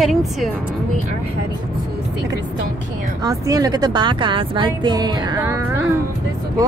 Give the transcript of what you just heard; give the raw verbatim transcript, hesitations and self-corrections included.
Heading to? We are heading to Sacred Stone Camp. Oh, see, and look at the vacas right there.